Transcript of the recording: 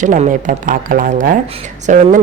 நம்ம இப்போ பார்க்கலாங்க. ஸோ வந்து